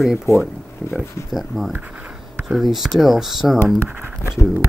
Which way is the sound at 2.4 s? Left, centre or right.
Centre.